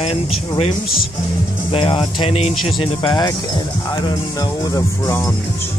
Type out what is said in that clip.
Rims. They are 10 inches in the back, and I don't know the front.